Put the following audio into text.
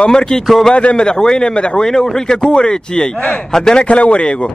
Waa markii koowaadee madaxweyne madaxweyne uu xilka ku wareejiyey haddana kala wareego.